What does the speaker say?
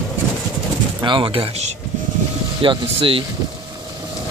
Oh my gosh. Y'all can see.